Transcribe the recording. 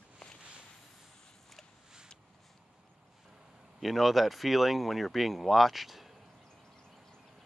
You know that feeling when you're being watched?